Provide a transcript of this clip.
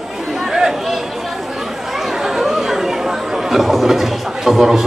إلى حضرة المصطفى.